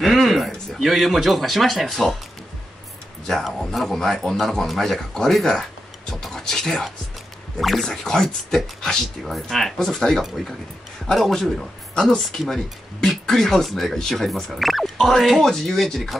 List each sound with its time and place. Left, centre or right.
0.0 s speech: centre
3.3 s speech: centre